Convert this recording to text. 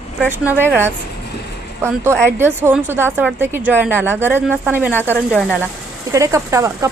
प्रश्न वेगळाच, पण तो ॲडजस्ट होऊन सुद्धा असं वाटतं की जॉईंट आला, गरज नसताना विनाकारण जॉईंट आला. इकडे कपटा.